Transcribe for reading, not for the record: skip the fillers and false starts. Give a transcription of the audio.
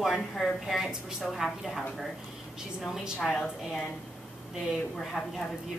Born, her parents were so happy to have her. She's an only child, and they were happy to have a beautiful